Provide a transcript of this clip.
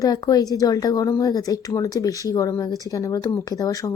দেখো এই যে জলটা গরম হয়ে গেছে, একটু মনে হচ্ছে বেশি গরম হয়ে গেছে, কেন বলতো মুখে দেওয়ার সঙ্গে।